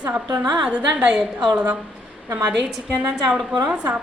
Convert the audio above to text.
சாப்பிட்டோன்னா அதுதான் டயட், அவ்வளோதான். நம்ம அதே சிக்கன் தான் சாப்பிட போகிறோம்.